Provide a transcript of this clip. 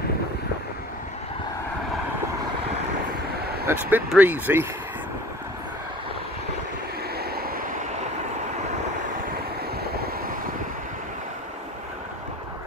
It's a bit breezy.